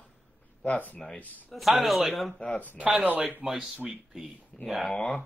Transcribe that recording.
That's nice. That's nice of them. That's nice. Kind of like my sweet pea. Yeah. Aw.